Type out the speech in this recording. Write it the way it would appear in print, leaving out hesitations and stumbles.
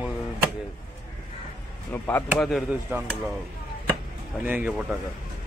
உங்களுக்கு எதுவும் தெரியாது. இன்னும் பார்த்து பார்த்து எடுத்து வச்சுட்டாங்களோ தனியாக இங்கே போட்டாக்கா.